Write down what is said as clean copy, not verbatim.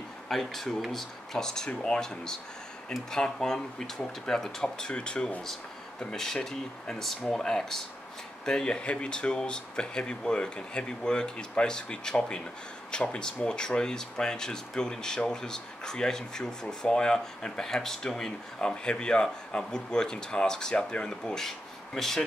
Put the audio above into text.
8 tools plus 2 items. In part 1 we talked about the top 2 tools, the machete and the small axe. They're your heavy tools for heavy work, and heavy work is basically chopping small trees, branches, building shelters, creating fuel for a fire, and perhaps doing heavier woodworking tasks out there in the bush. Machete.